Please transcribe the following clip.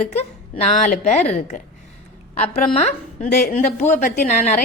இதுக்கு 4 பேர் இருக்குது. அப்புறமா இந்த பூவை பற்றி நான் நிறைய.